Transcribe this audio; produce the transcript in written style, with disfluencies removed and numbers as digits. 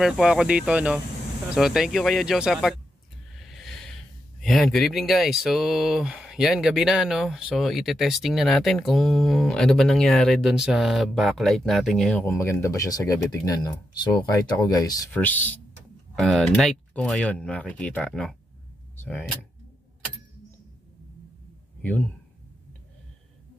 Po ako dito, no. So thank you kayo, Joe, sa pag. Yan, good evening guys. So, yan, gabi na, no. So, ite-testing na natin kung ano ba nangyari doon sa backlight natin ngayon, kung maganda ba siya sa gabi tignan, no. So, kahit ako guys, first night ko ngayon makikita, no. So, ayan. Yun.